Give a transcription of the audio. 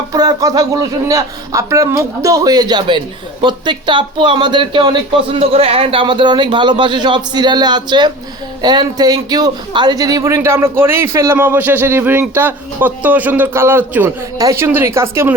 আপুরার কথাগুলো শুনে আপনারা মুগ্ধ হয়ে যাবেন। প্রত্যেকটা আপু আমাদেরকে অনেক পছন্দ করে অ্যান্ড আমাদের অনেক ভালোবাসে, সব সিরিয়ালে আছে। And thank you. আর এই যে রিভিউইংটা আমরা করেই ফেললাম অবশেষে, রিভিউইংটা কত সুন্দর কালার চুল। এই সুন্দরী কাজ কেমন?